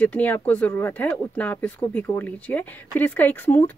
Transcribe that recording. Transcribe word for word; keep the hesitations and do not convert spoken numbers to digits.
जितनी आपको ज़रूरत है उतना आप इसको भिगो लीजिए। फिर इसका एक स्मूथ।